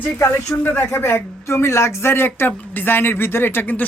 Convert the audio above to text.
যে কালেকশনটা দেখাবে একদমই লাক্সারি একটা ডিজাইনের ভিতরে, এটা কিন্তু।